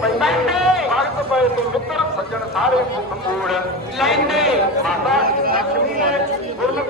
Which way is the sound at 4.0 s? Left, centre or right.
Centre.